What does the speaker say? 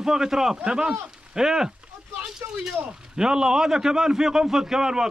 فوق تراب، تمام؟ إيه اطلع انت وياه. يلا، وهذا كمان في قنفذ كمان.